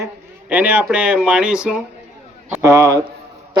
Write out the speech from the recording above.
એને આપણે માણીશું.